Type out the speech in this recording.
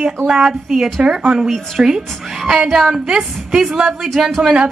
Lab Theater on Wheat Street. And these lovely gentlemen up